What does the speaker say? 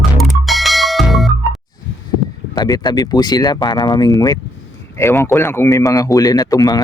Tabi-tabi po sila para mamingwit. Ewan ko lang kung may mga huli na itong mga